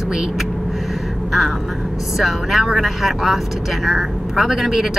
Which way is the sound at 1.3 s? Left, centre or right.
Centre.